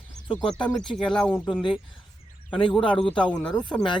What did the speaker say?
So కొత్త మిర్చికి ఎలా ఉంటుంది అని కూడా అడుగుతూ ఉన్నారు. సో.